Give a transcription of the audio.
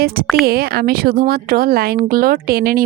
Paste দিয়ে আমি শুধুমাত্র লাইনগুলো টেনে নিব।